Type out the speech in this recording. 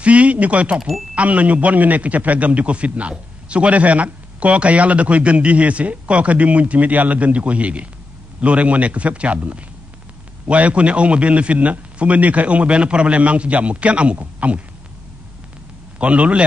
Fii ñi koy topp am na ñu bon ñu nekk ca peggam di ko fitnaal. Su ko defee nag kooka Yàlla da koy gën di xéese, kooka di muñ tamit Yàlla gën di ko xéege. Loolu rek moo nekk fépp ci àdduna bi. Waaye ku ne awma benn fitna, fu ma nekk awma benn problème, maa ngi ci jàmm, kenn amu ko, amul. Kon loolu leer.